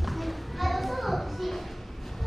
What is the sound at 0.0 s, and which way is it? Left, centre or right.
Children playing, centre.